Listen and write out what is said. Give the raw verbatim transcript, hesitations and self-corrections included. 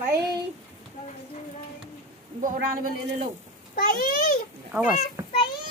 Pai. Buat orang ni balik dulu. Pai. Awas. Pai.